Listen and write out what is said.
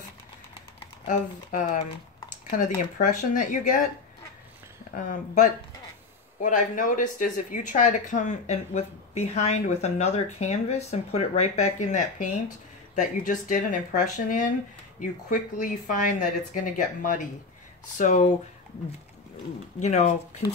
of kind of the impression that you get. But what I've noticed is if you try to come in with behind with another canvas and put it right back in that paint that you just did an impression in, you quickly find that it's going to get muddy. So, you know,